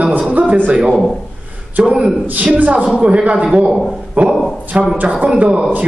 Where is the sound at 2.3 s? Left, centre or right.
Right.